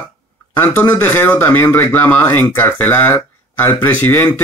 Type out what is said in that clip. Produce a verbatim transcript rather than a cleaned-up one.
Antonio Tejero también reclama encarcelar al presidente.